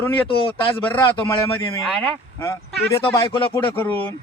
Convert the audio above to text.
करून येतो, तासभर राहतो मळ्यामध्ये मी. हा ना? हा, तू देतो बायकोला पुढे करून.